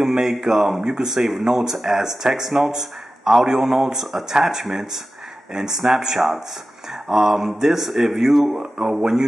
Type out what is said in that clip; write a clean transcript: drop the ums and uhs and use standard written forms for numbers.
Make you can save notes as text notes, audio notes, attachments, and snapshots. This, if you when you